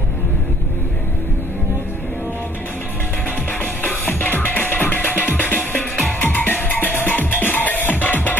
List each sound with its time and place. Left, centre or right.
3.8 s music: left